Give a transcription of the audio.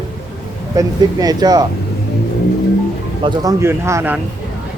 เป็น signature เราจะต้องยืนท่านั้น